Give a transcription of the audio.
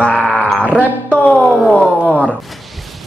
Raptor.